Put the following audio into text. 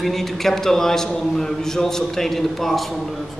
We need to capitalize on results obtained in the past from